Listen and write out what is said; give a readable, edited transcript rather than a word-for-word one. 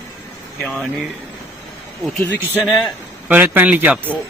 Yani 32 sene Öğretmenlik yaptın.